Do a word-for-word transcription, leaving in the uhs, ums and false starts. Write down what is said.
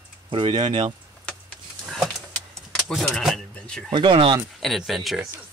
What are we doing, Neil? We're going on an adventure. We're going on an adventure.